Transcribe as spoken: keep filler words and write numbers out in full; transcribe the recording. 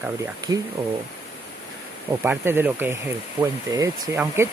Que habría aquí, o, o parte de lo que es el puente este, aunque.